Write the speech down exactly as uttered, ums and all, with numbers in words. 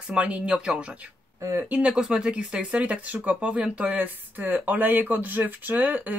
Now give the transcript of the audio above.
Maksymalnie nie obciążać. Inne kosmetyki z tej serii, tak szybko powiem, to jest olejek odżywczy.